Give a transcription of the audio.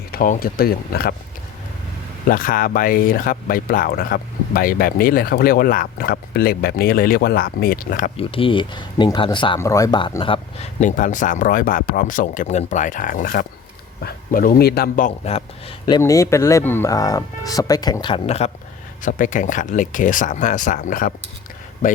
ท้องจะตื้นนะครับ ราคาใบนะครับใบเปล่านะครับ ใบแบบนี้เลยครับเขาเรียกว่าหลาบนะครับ เป็นเหล็กแบบนี้เลยเรียกว่าหลาบมีดนะครับ อยู่ที่ 1,300 บาทนะครับ 1,300 บาทพร้อมส่งเก็บเงินปลายทางนะครับ มาดูมีดด้ามบ้องนะครับ เล่มนี้เป็นเล่มสเปคแข่งขันนะครับ สเปคแข่งขันเหล็ก K353 นะครับ